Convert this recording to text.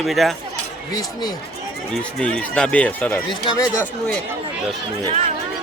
બેટા? 20ની. 20ની, 20ના બે, સરસ. 20ના બે, 10નું એક. 10નું એક.